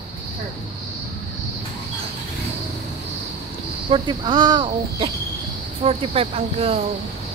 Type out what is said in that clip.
40, ah, okay. 45 ang girl.